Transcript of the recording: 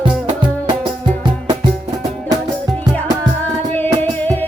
দরদিয়া রে।